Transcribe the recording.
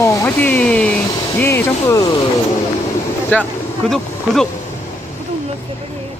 화이팅! 예, 점프! 자, 구독, 구독! 구독 눌러주세요, 빨리.